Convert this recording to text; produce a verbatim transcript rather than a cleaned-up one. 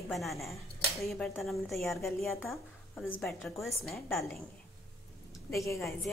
बनाना है। तो ये बर्तन हमने तैयार कर लिया था। अब इस बैटर को इसमें डाल लेंगे। देखिए गाइस, ये।